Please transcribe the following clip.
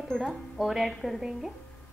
थोड़ा और ऐड कर देंगे।